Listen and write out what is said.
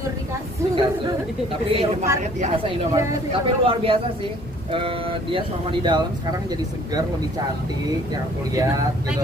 Di kasur. Tapi Indomaret ya. Bahasa Indomaret. Tapi luar biasa sih. Dia selama di dalam sekarang jadi segar, lebih cantik yang aku lihat gitu.